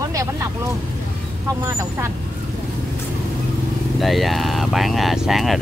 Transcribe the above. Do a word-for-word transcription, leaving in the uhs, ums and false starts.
Bánh bèo bánh lọc luôn, không đậu xanh. Đây à, bán à, sáng rồi.